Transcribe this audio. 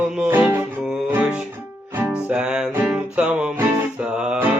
Unutmuş, sen unutamamışsan.